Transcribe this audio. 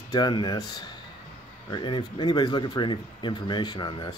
Done this, or anybody's looking for any information on this.